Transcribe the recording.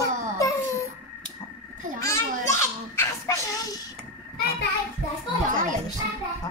不是，太阳的话。太阳也不是。好。